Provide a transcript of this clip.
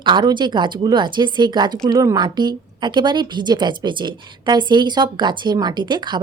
আরও যে গাছগুলো আছে সেই গাছগুলোর মাটি একেবারে ভিজে প্যাচপ্যাচে, তাই সেই সব গাছের মাটিতে খাবার।